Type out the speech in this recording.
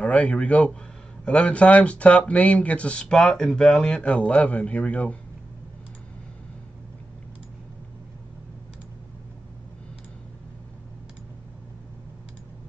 All right, here we go. 11 times, top name gets a spot in Valiant 11. Here we go.